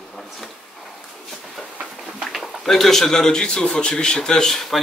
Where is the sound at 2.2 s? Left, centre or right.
Centre.